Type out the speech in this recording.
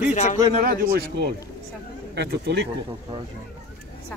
Lica koje ne radi u ovoj školi. Eto, toliko.